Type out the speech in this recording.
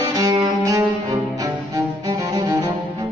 (no speech)